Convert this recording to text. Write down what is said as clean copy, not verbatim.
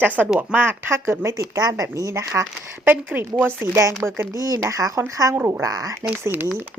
จะสะดวกมากถ้าเกิดไม่ติดก้านแบบนี้นะคะ เป็นกลีบบัวสีแดงเบอร์กันดี้นะคะ ค่อนข้างหรูหราในสีนี้